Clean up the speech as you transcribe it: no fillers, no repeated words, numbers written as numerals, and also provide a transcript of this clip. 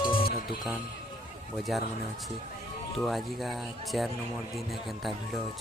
କେନ୍ତା ଦୁକାନ ବଜାର ମାନେ ଅଛି। ତ ଆଜିକା 4 ନମ୍ବର ଦିନ କେନ୍ତା ଭିଡ଼ ଅଛି।